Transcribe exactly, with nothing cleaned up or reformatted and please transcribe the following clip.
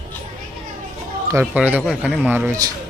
তারপরে দেখো এখানে মা রয়েছে।